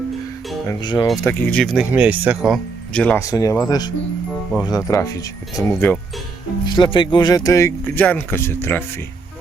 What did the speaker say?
Także o, w takich dziwnych miejscach, o, gdzie lasu nie ma, też można trafić. Jak to mówią, w ślepej górze to i ziarnko się trafi.